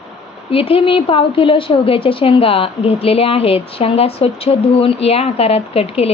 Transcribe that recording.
इथे मी पाव किलो शेवग्याच्या शेंगा घेतलेल्या आहेत. शेंगा स्वच्छ धुवून या आकारात कट केले.